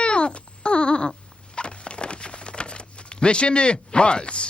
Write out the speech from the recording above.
Ve şimdi vals.